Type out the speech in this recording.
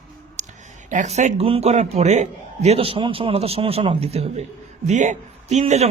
এক সাইড গুণ করার পরে যেহেতু সমান সমান অর্থাৎ সমান সমান দিতে হবে, দিয়ে 3 দিয়ে যখন।